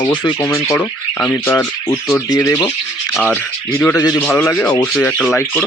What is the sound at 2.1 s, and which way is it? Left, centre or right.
Speech, left.